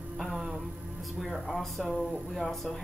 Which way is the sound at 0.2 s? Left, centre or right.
Centre.